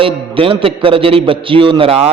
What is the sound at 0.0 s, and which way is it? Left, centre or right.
A man's voice, right.